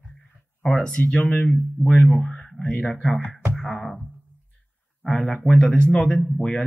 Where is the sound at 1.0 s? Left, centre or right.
Left.